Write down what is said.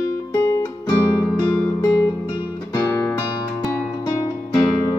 (no speech)